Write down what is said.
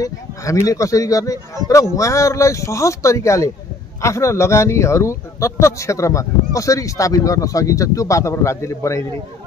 हामीले कसरी गर्ने र उहाँहरूलाई सहज तरिकाले आफ्ना लगानीहरू तत्त क्षेत्रमा कसरी स्थापित गर्न सकिन्छ त्यो वातावरण राज्यले बनाइदिने।